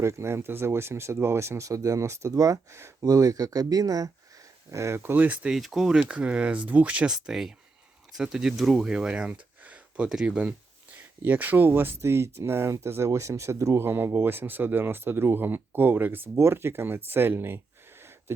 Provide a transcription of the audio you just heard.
На МТЗ 82 892 велика кабіна. Коли стоїть коврик з двох частей, це тоді другий варіант потрібен. Якщо у вас стоїть на МТЗ 82 або 892 коврик з бортиками цельний,